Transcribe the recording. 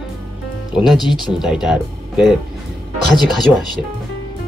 同じ位置に大体ある。で、カジカジはしてる。